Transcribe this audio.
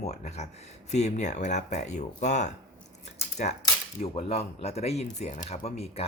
หมดนะครับ ฟิล์มเนี่ยเวลาแปะอยู่ก็ จะอยู่บนร่อง เราจะได้ยินเสียงนะครับว่ามีการ